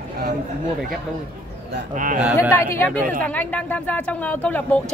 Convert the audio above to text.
Mình mua về ghép đôi. Dạ. Hiện tại thì em biết được rằng anh đang tham gia trong câu lạc bộ.